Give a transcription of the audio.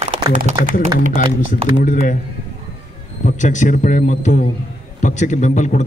ಇವತ್ತು ಛತ್ರ ಗ್ರಾಮಕ್ಕೆ ಆಗಮಿಸಿದ್ದು ನೋಡಿದರೆ ಪಕ್ಷಕ್ಕೆ ಸೇರ್ಪಡೆ ಮತ್ತು ಪಕ್ಷಕ್ಕೆ ಬೆಂಬಲ ಕೊಡ್ತಾ.